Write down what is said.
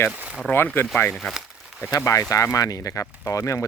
ดร้อนเกินไปนะครับ แต่ถ้าบ่าย 3มานี่นะครับ ต่อเนื่องมา